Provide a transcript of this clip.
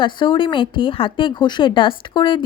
কাসৌরি মেথি হাতে ঘষে ডাস্ট করে।